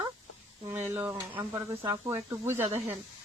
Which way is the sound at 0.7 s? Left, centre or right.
Centre.